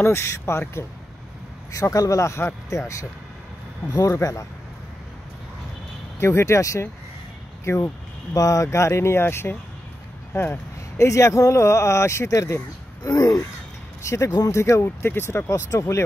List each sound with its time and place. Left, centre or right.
0.0 s speech: left
6.1 s speech: left
8.4 s speech: left
13.0 s caw: left
14.0 s speech: left